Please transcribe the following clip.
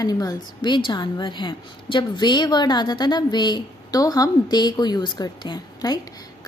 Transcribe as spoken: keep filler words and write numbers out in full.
Animals, वे जानवर हैं। जब वे वर्ड आ जाता है ना, वे, तो हम दे को यूज करते हैं, राइट।